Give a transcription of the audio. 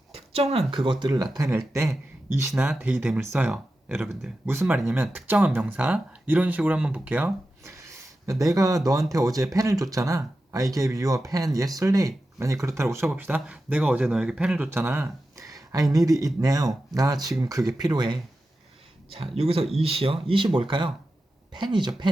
특정한 그것들을 나타낼 때 it이나 they, them을 써요. 여러분들, 무슨 말이냐면 특정한 명사 이런 식으로 한번 볼게요. 내가 너한테 어제 펜을 줬잖아. I gave you a pen yesterday. 만약 그렇다고 쳐봅시다. 내가 어제 너에게 펜을 줬잖아. I need it now. 나 지금 그게 필요해. 자, 여기서 it이요. it이 뭘까요? 펜이죠, 펜.